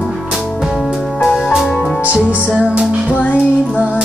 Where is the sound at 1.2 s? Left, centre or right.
Centre.